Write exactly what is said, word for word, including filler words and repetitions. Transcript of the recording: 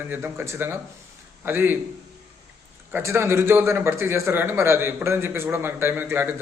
చేద్దాం. ఖచ్చితంగా అది ఖచ్చితంగా నిరుద్యోగులతోనే భర్తీ చేస్తారు. కానీ మరి అది ఎప్పుడని చెప్పేసి కూడా మనకి టైం క్లారిటీ.